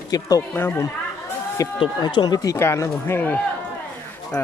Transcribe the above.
เก็บตกนะครับผม เก็บตกในช่วงพิธีการนะผมให้